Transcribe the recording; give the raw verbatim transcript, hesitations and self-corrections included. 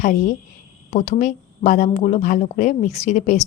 ছাড়িয়ে প্রথমে বাদামগুলো ভালো করে মিক্সিতে পেস্ট।